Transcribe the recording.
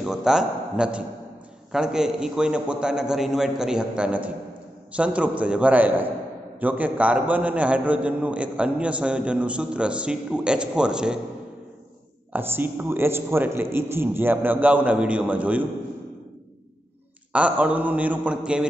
હોતા નથી, કારણ કે એ કોઈને પોતાના ઘરે ઇન્વાઇટ કરી શકતા નથી, સંતૃપ્ત છે, ભરાયેલા છે. જોકે કાર્બન અને હાઇડ્રોજનનું એક અન્ય સંયોજનનું સૂત્ર C2H4 છે. આ C2H4 એટલે ઇથિન, જે આપણે અગાઉના વિડીયોમાં જોયું. આ અણુનું નિરૂપણ કેવી